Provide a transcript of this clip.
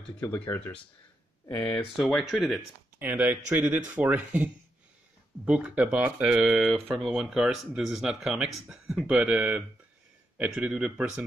To kill the characters. So I traded it, and I traded it for a book about Formula One cars. This is not comics, but I traded with a person.